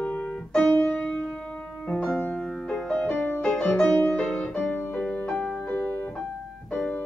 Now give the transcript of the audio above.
(no speech)